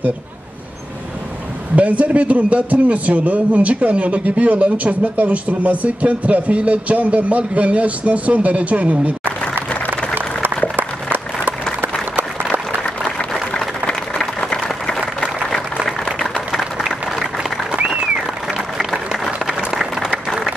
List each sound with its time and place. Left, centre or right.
1.8 s a man's voice: right
9.2 s applause: right
13.8 s applause: centre
16.2 s a sound: centre
18.8 s applause: centre